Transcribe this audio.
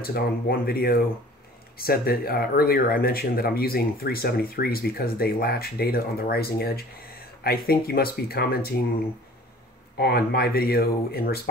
On one video, said that earlier I mentioned that I'm using 373s because they latch data on the rising edge. I think you must be commenting on my video in response.